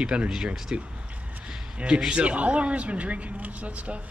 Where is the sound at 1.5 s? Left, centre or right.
Right.